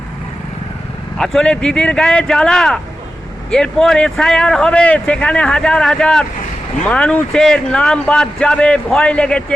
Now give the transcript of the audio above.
আসলে দিদির গায়ে জ্বালা, এরপর এসআইআর হবে, সেখানে হাজার হাজার মানুষের নাম বাদ যাবে, ভয় লেগেছে।